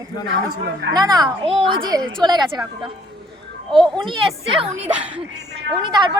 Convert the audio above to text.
না না, ও ওই যে চলে গেছে কাকুটা, ও উনি এসছে, উনি তারপর।